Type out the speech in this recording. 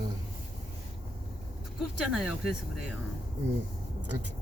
두껍잖아요. 그래서 그래요. 그.